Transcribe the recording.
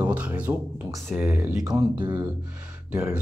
Votre réseau. Donc c'est l'icône de réseau.